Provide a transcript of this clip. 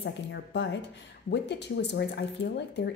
Second here, but with the Two of Swords, I feel like there